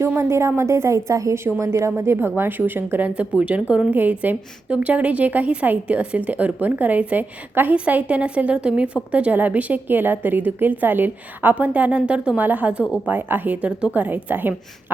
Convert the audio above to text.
शिवमंदिरामध्ये जायचं आहे. शिवमंदिरामध्ये भगवान शिवशंकरांचं पूजन करून घ्यायचं आहे. तुमच्याकडे जे काही साहित्य असेल ते अर्पण करायचं आहे. काही साहित्य नसेल तर तुम्ही फक्त जलाभिषेक केला तरी देखील चालेल. आपण त्यानंतर तुम्हाला हा जो उपाय आहे तर तो करायचा आहे.